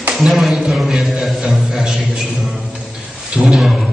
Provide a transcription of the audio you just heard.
Nem a jutalomért tettem, felséges uram. Tudom.